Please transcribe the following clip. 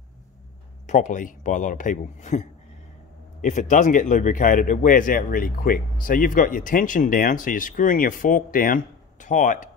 properly by a lot of people. If it doesn't get lubricated, it wears out really quick. So you've got your tension down, so you're screwing your fork down tight.